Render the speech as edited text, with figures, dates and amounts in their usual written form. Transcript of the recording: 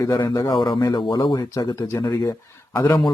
ಇದ್ದಾರೆ ಅಂದಾಗ ಅವರ ಮೇಲೆ ಒಲವು ಹೆಚ್ಚಾಗುತ್ತೆ ಜನರಿಗೆ. ಅದರ ಮೂಲಕ.